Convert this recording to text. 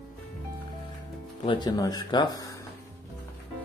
Платяной шкаф.